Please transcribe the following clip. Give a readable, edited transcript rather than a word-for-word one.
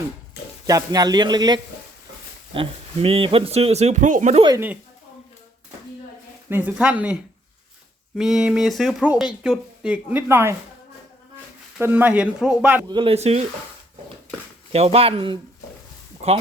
จัดงานเลี้ยงเล็กๆนะมีเพิ่นซื้อพลุมาด้วยนี่ นี่ทุกท่านนี่ มีซื้อพลุจุดอีกนิดหน่อย เพิ่นมาเห็นพลุบ้านก็เลยซื้อ แถวบ้านของ